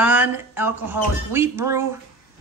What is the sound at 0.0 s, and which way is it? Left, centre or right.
Speech, centre.